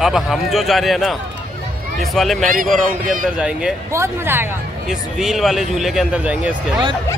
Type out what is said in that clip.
अब हम जो जा रहे हैं ना, इस वाले merry go round के अंदर जाएंगे, बहुत मजा आएगा। इस व्हील वाले झूले के अंदर जाएंगे इसके अंदर।